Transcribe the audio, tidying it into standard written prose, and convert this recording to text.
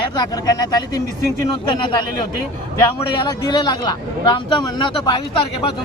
दाखल करण्यात आली, ती मिसिंगची नोंद करण्यात आलेली होती, त्यामुळे याला डिले लागला. तर आमचं म्हणणं होतं 22 तारखेपासून.